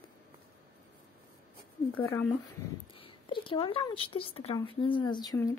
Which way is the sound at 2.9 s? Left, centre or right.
Left.